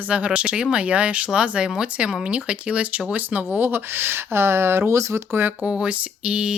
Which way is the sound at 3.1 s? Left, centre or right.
Right.